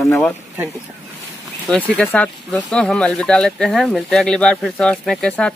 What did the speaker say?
धन्यवाद। Thank you sir. तो इसी के साथ दोस्तों हम अलविदा लेते हैं, मिलते हैं अगली बार फिर से और स्नैक के साथ।